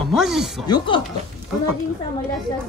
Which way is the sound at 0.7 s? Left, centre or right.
Centre.